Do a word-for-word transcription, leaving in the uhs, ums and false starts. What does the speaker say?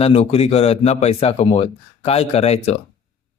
ना नोकरी करत ना पैसा कमवत, काय करायचं?